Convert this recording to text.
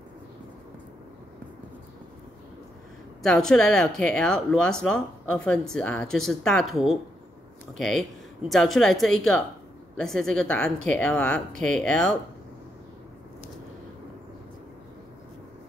找出来了 KL luas 咯，二分之啊，就是大图，OK，你找出来这一个，来写这个答案 KL 啊，KL。